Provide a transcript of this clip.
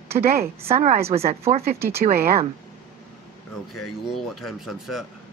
Today, sunrise was at 4:52 a.m. Okay, Yule, what time sunset?